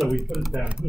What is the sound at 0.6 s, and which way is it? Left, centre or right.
Speech, centre.